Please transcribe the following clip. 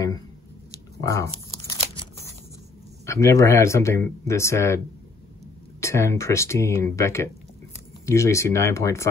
Wow. I've never had something that said 10 pristine Beckett. Usually you see 9.5.